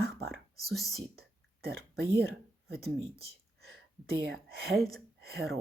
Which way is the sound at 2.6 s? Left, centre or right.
Right.